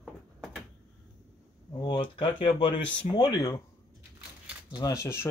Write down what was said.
Вот, как я борюсь с молью. Значит, что